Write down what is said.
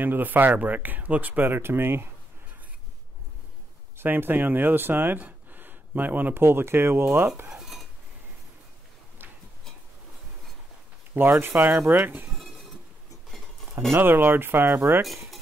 Into the fire brick. Looks better to me. Same thing on the other side. Might want to pull the Kaowool up. Large fire brick. Another large fire brick.